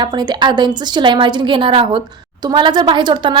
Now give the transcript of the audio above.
आपण इथे अर्धा इंच शिलाई मार्जिन घेणार आहोत. तुम्हाला जर बाही जोडताना